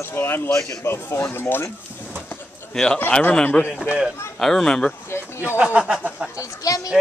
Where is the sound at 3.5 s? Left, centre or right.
Left.